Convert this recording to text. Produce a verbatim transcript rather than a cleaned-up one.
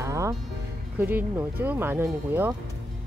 그린로즈 만원이고요.